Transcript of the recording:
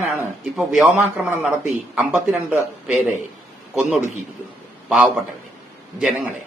ആണ് ഇപ്പോൾ വ്യോമാക്രമണം നടത്തി 52 പേരെ കൊന്നൊടുക്കിയിരിക്കുന്നത്, പാവപ്പെട്ടവരെ, ജനങ്ങളെ.